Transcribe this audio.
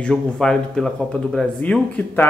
Jogo válido pela Copa do Brasil, que está